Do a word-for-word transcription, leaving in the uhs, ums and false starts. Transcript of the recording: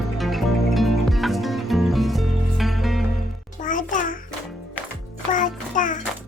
Bata. Bata.